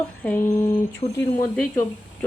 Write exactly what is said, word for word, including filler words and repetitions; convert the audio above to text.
এই ছুটির মধ্যেই।